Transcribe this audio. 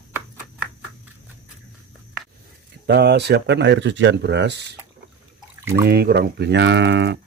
Kita siapkan air cucian beras. Ini kurang lebihnya.